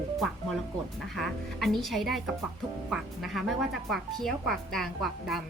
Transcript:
กวักมรกตนะคะ อันนี้ใช้ได้กับกวักทุกกวักนะคะ ไม่ว่าจะกวักเขียวกวักด่างกวักดำ